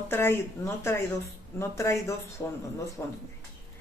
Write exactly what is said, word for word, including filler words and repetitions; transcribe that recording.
Trae, no trae dos, no trae dos fondos, dos fondos.